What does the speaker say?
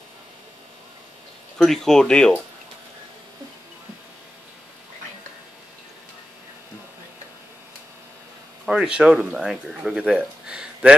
Pretty cool deal. I already showed them the anchor. Look at that. That